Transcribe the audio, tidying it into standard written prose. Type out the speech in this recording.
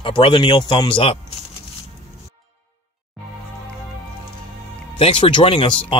A Brother Neil thumbs up. Thanks for joining us on